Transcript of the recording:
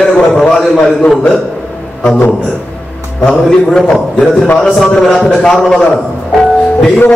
കുറെ പ്രവാചകന്മാർ ഇന്നുമുണ്ട് അന്നുമുണ്ട്. അതാണ് വലിയ കുഴപ്പം. ജനത്തിന് മാനസാന്തരം വരാത്തതിന്റെ കാരണം അതാണ്. ദൈവ.